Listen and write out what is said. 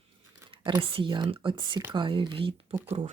Росіян відсікаю від Покровська.